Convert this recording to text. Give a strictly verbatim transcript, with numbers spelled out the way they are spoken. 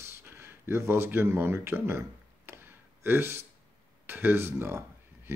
Եվ Վազգեն Մանուկյանը այս թեզն է։